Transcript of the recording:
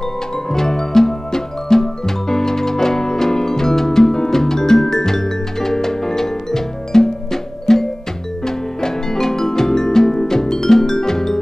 (no speech)